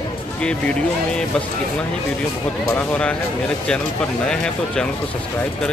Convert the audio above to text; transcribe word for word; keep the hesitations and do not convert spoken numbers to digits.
के वीडियो में बस इतना ही। वीडियो बहुत बड़ा हो रहा है। मेरे चैनल पर नए हैं तो चैनल को सब्सक्राइब करें।